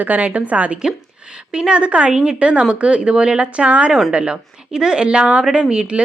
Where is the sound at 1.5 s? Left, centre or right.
Right.